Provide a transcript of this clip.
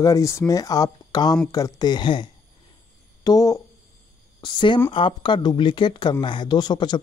अगर इसमें आप काम करते हैं तो सेम आपका डुप्लीकेट करना है। 275।